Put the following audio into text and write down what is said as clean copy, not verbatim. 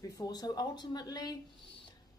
Before. So ultimately,